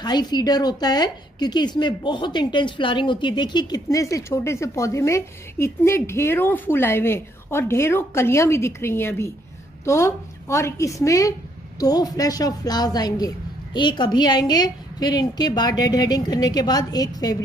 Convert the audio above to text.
High feeder होता है क्योंकि इसमें बहुत इंटेंस फ्लावरिंग होती है। देखिए कितने से छोटे से पौधे में इतने ढेरों फूल आए हुए हैं और ढेरों कलियां भी दिख रही हैं अभी तो। और इसमें दो flash of flowers आएंगे, एक अभी आएंगे, फिर इनके बाद डेड हेडिंग करने के बाद एक।